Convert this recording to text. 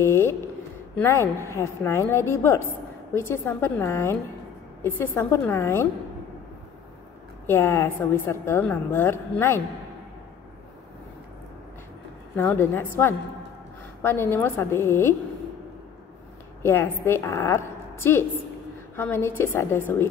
9 have 9 ladybirds. Which is number 9? Is this number 9? Yeah, so we circle number 9. Now the next one. What animals are they? Yes, they are chicks. How many chicks are there? So we